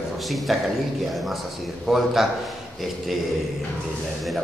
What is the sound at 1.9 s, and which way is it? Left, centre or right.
Speech, centre.